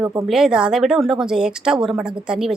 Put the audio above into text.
வைப்போம் இல்லையா, இது அதை விட இன்னும் கொஞ்சம் எக்ஸ்ட்ரா ஒரு மடங்கு தண்ணி.